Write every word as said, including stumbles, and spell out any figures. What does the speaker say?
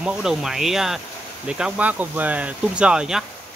Mẫu đầu máy để các bác có về tum rời nhá.